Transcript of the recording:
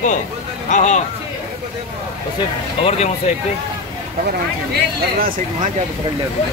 हाँ हाँ, उसे कवर दे, उसे एक। खबर वहाँ जाके पकड़ लिया।